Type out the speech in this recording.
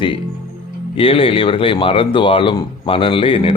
ஏழை எளியவர்களை மறந்து வாழும் மனநிலை என்னிடம்.